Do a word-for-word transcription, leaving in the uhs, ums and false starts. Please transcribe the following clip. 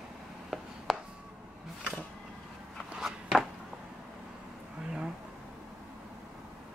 Voilà.